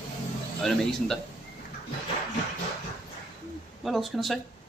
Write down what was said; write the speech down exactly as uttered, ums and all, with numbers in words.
An amazing day. What else can I say?